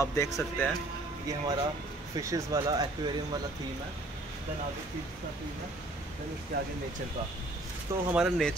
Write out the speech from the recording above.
आप देख सकते हैं ये हमारा फिशेस वाला एक्वेरियम वाला थीम है, then आगे किड्स का थीम है, then उसके आगे नेचर का। तो हमारा नेचर।